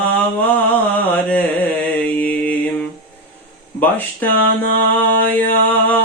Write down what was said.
Avareyim. Baştan ayağa.